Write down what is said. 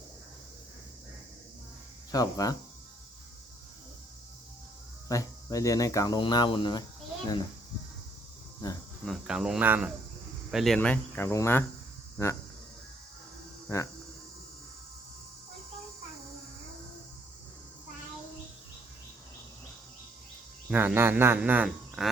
ชอบกะ ไปเล่นในกลางโรงนาปุ้นนะ นั่นน่ะ น่ะ กลางโรงนาน่ะ ไปเล่นไหม กลางโรงนา น่ะ น่ะ นั่น นั่น นั่น นั่น